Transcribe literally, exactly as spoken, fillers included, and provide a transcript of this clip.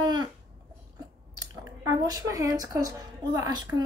Um, I washed my hands because all the ice cream.